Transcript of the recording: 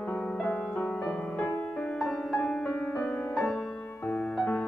(no speech)